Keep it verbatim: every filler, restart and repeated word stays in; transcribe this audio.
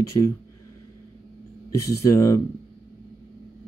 Two. This is the.